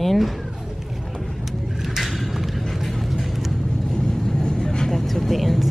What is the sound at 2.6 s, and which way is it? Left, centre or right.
Music, centre.